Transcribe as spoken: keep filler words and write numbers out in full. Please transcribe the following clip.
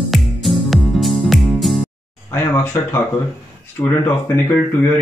I am Akshat Thakur, student of Pinnacle two-year.